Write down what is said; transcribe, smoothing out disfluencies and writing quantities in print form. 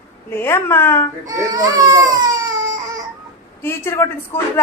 లే అమ్మా, టీచర్ కొట్టింది స్కూల్కి.